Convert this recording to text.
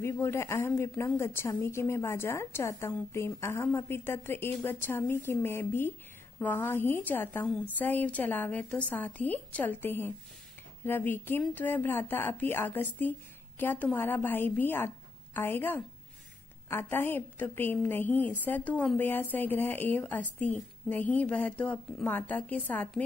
रवि बोल रहा है अहम विपणम गच्छामि कि मैं बाजार जाता हूँ। प्रेम अहम अपि तत्र एव गच्छामि कि मैं भी वहां ही जाता हूँ। स एव चलावे तो साथ ही चलते हैं। रवि किम त्वय भ्राता अपि आगच्छति, क्या तुम्हारा भाई भी आएगा, आता है? तो प्रेम नहीं, स तु अम्बया स गृह एव अस्ति, नहीं वह तो माता के साथ में।